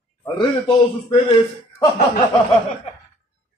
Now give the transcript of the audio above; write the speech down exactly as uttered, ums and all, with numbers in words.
Al rey de todos ustedes.